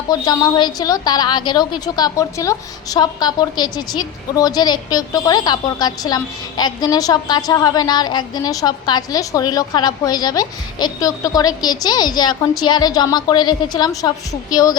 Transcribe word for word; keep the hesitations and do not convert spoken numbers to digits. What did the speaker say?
কাপড় জমা হয়েছিল, তার আগেরও কিছু কাপড় ছিল, সব কাপড় কেচেছি। রোজের একটু একটু করে কাপড় কাচছিলাম, একদিনে সব কাচা হবে না, আর একদিনে সব কাচলে শরীরও খারাপ হয়ে যাবে। একটু একটু করে কেচে এই যে এখন চেয়ারে জমা করে রেখেছিলাম, সব শুকিয়েও।